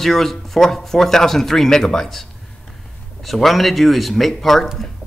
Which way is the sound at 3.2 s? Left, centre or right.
Centre.